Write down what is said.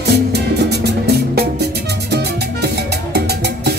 (no speech)